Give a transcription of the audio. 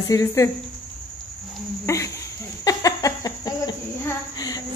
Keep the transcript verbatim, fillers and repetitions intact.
Decir usted? Algo así.